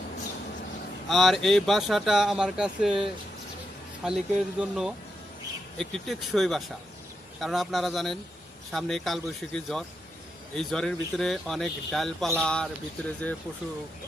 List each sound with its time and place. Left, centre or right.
1.0 s speech: centre